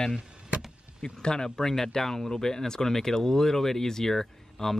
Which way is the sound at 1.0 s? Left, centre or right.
Centre.